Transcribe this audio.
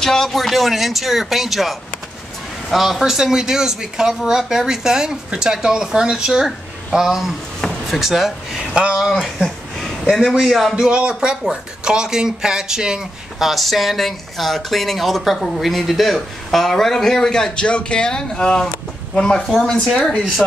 Job, we're doing an interior paint job. First thing we do is we cover up everything, protect all the furniture, fix that. And then we do all our prep work, caulking, patching, sanding, cleaning, all the prep work we need to do. Right over here we got Joe Cannon, one of my foremans here. He's